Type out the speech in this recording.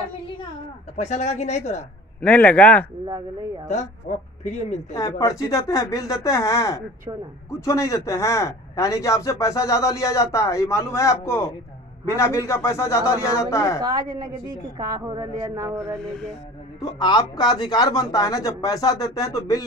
तो पैसा लगा कि नहीं तोरा? नहीं लगा। लगले। तो हम फ्री में मिलते हैं। पर्ची देते हैं, बिल देते हैं? कुछो ना। कुछ नहीं देते हैं, यानी कि आपसे पैसा ज्यादा लिया जाता है, ये मालूम है आपको? बिना बिल का पैसा ज्यादा लिया जाता है। काज नगदी के का हो रहा है ना हो रहा है। तो आपका अधिकार बनता है ना, जब पैसा देते हैं तो बिल।